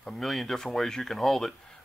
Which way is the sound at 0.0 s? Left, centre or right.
Centre.